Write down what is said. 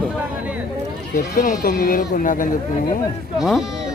చెప్తున్నాము 9,000 కొన్నాకని చెప్తున్నాము.